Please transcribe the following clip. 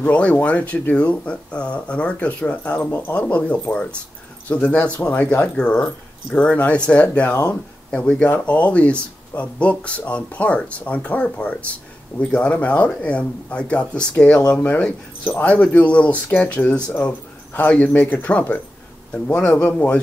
Rollie, why don't you do an orchestra out of automobile parts? So then that's when I got Gurr. Gurr and I sat down, and we got all these books on parts, on car parts. We got them out, and I got the scale of them and everything. So I would do little sketches of how you'd make a trumpet. And one of them was